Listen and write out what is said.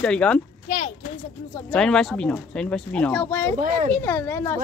Tá ligado? Quem? Quem isso aqui não sobe? Isso aí não vai subir, não. Isso aí não vai subir, não. Aqui é o banheiro tá empinando, né? Nós.